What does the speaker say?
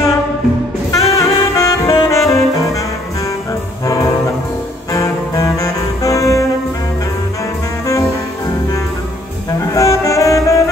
(no speech)